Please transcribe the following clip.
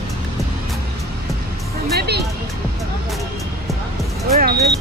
हमें भी। ओए हमें।